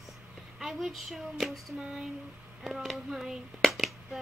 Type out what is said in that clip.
I would show most of mine, or all of mine, but